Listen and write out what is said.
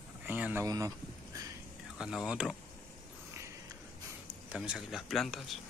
Ahí anda uno, acá anda otro. También saqué las plantas.